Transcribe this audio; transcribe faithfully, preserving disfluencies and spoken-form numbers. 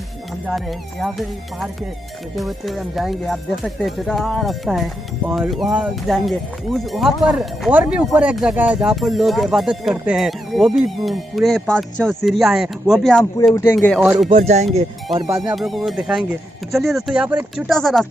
हम जा रहे हैं। यहाँ से पहाड़ के होते होते हुए हम जाएंगे। आप देख सकते हैं छोटा रास्ता है और वहाँ जाएंगे। उस वहाँ पर और भी ऊपर एक जगह है जहाँ पर लोग इबादत करते हैं, वो भी पूरे पाँच छः सीढ़ियाँ हैं, वो भी हम पूरे उठेंगे और ऊपर जाएंगे और बाद में आप लोगों को दिखाएंगे। तो चलिए दोस्तों, यहाँ पर एक छोटा सा रास्ता।